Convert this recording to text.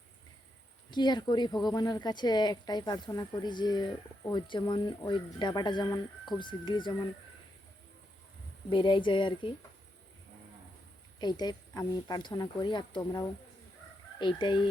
কী আর করি, ভগবানের কাছে একটাই প্রার্থনা করি যে ওর যেমন ওই ডাবাটা যেমন খুব শিগগিরই যেমন বেরিয়ে যায় আর কি, এইটাই আমি প্রার্থনা করি। আর তোমরাও এইটাই।